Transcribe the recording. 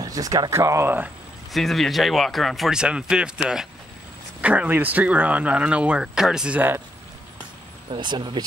Just got a call. Seems to be a jaywalker on 47th 5th. It's currently the street we're on. I don't know where Curtis is at. But the son of a bitch.